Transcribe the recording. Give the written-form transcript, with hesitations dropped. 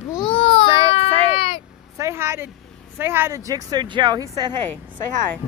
Say hi to Gixxer Joe. He said, hey, say hi.